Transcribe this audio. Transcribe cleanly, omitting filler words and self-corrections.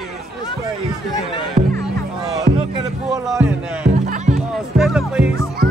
This way is there. Oh, look at the poor lion there. Oh, stand up, please.